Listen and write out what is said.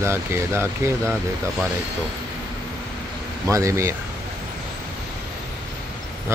Queda, queda de tapar esto. Madre mía.